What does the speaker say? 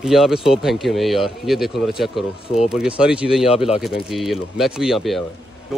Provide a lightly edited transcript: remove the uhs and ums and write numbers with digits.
यहाँ पे सोप फेंके हुए हैं यार, ये देखो ज़रा चेक करो, सोप और ये सारी चीज़ें यहाँ पे ला के फेंकी। ये लो मैक्स भी यहाँ पे आया हुआ है।